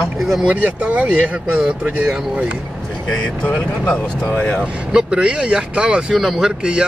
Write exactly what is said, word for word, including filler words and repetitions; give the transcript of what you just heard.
Esa mujer ya estaba vieja cuando nosotros llegamos ahí. Es que ahí todo el ganado estaba ya. No, pero ella ya estaba así, una mujer que ya.